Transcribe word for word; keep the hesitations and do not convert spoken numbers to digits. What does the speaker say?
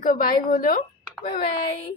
को बाय बोलो, bye bye.